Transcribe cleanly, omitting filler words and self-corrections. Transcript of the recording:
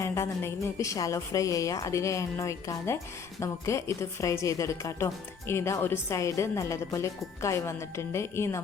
വേണ്ടാന്നുണ്ടെങ്കിൽ നിങ്ങൾക്ക് shallow fry ചെയ്യുക, അധികം എണ്ണ ഒഴിക്കാതെ നമുക്ക് ഇത് ഫ്രൈ ചെയ്തെടുക്കാം കേട്ടോ. ഇനി ഇതാ ഒരു സൈഡ് നല്ലതുപോലെ കുക്കായി വന്നിട്ടുണ്ട്. ഇനി